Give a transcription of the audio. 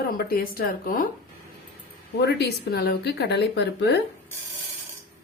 ரொம்ப டேஸ்டா இருக்கும். 1 டீஸ்பூன் அளவுக்கு கடலை பருப்பு.